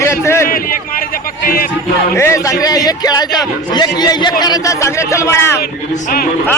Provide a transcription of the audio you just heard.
चल. एक मारायचं पक्का एक. ए सांगरे, एक खेळायचं, एक एक एक करायचं. सांगरे, चल बाळा. हा.